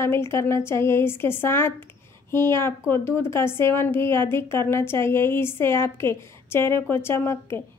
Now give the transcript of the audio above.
शामिल करना चाहिए। इसके साथ ही आपको दूध का सेवन भी अधिक करना चाहिए, इससे आपके चेहरे को चमक।